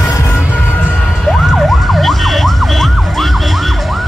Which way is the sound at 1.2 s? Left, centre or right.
Centre.